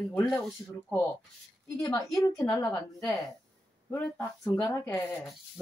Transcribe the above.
원래 옷이 그렇고 이게 막 이렇게 날라갔는데 요래 딱 정갈하게.